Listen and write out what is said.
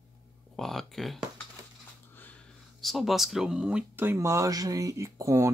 Quaker. Saul Bass criou muita imagem icônica.